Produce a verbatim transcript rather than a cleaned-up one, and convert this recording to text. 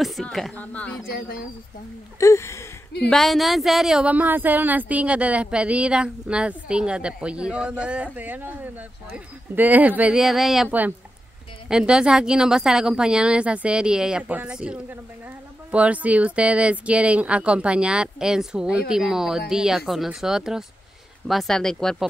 Música. Bueno, en serio, vamos a hacer unas tingas de despedida, unas tingas de pollito. No, no de despedida, no de, de pollo. De despedida de ella, pues. Entonces aquí nos va a estar acompañando en esa serie ella por si. Por si ustedes quieren acompañar en su último día con nosotros. Va a estar de cuerpo.